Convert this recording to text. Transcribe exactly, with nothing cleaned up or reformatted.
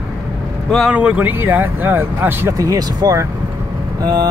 Well, I don't know where we're going to eat at. Uh, I see nothing here so far. Uh,